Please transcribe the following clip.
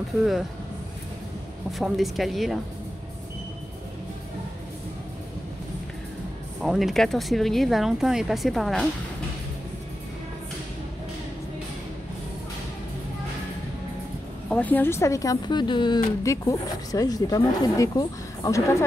Un peu en forme d'escalier là. Alors, on est le 14 février, Valentin est passé par là. On va finir juste avec un peu de déco, parce que c'est vrai que je vous ai pas montré de déco. Alors je vais pas faire